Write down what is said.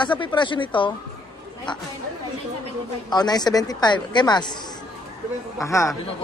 Asa po yung presyo nito? Oh, 975. Kay mas? Aha.